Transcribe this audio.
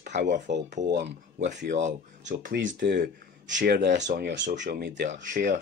Powerful poem with you all. So please do share this on your social media. Share,